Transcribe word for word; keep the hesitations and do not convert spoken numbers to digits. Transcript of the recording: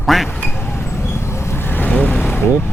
Op, op.